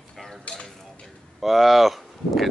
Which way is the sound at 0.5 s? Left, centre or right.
Left.